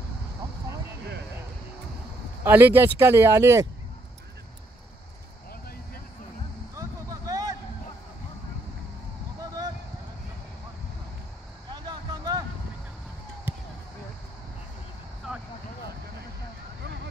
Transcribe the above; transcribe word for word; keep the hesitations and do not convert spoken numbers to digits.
Ali geç kaleye Ali.